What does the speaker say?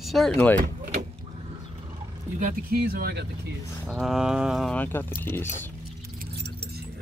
Certainly. You got the keys or I got the keys? I got the keys.